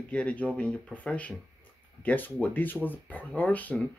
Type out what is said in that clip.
Get a job in your profession. Guess what? This was a person.